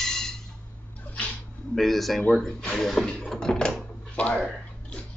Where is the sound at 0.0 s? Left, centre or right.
Centre.